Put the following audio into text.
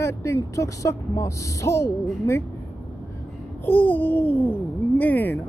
That thing sucked my soul, man. Oh, man.